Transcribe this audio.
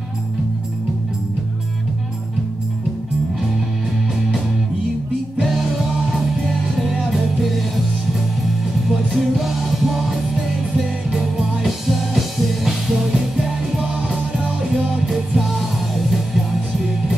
You'd be better off getting a ditch, but you're up on stage singing life's a bitch. So you gave on all your guitars and got your